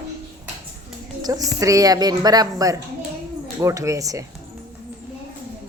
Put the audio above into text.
જો શ્રેયાબેન બરાબર ગોઠવે છે.